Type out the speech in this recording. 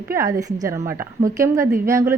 ఆదేశించారన్నమాట. ముఖ్యంగా దివ్యాంగులు.